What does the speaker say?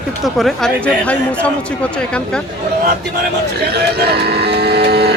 করে। আর এই যে ভাই মোছামুছি করছে এখানকার।